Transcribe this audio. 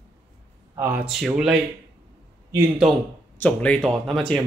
球类运动种类多。那么今天。